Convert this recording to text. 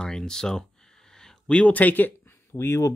So we will take it. We will.